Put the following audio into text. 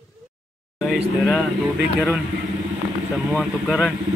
Guys, dara ang tubig karon sa muang tugaran.